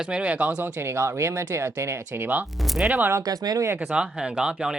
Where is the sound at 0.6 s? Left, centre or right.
Right.